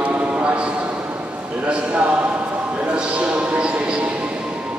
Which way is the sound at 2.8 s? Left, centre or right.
Right.